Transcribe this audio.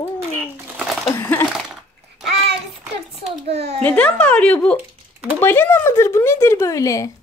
Aa, biz kurtulduk. Neden bağırıyor bu? Bu balina mıdır? Bu nedir böyle?